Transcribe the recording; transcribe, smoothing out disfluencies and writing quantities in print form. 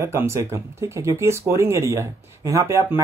कम से कम, ठीक है, क्योंकि ये स्कोरिंग एरिया है, यहाँ पे आप।